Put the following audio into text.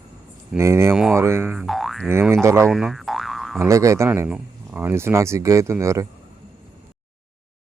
నేనేమో అరే నేనేమో ఇంతలా ఉన్నా అనలేక అవుతానా నేను? అనేసి నాకు సిగ్గు అవుతుంది అరే.